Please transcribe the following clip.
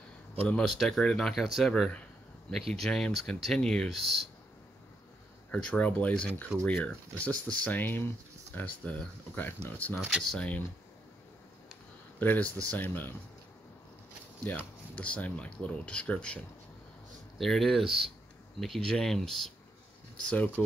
One of the most decorated knockouts ever. Mickie James continues her trailblazing career. Is this the same as the... Okay, no, it's not the same. But it is the same, yeah, the same, like, little description. There it is. Mickie James. So cool.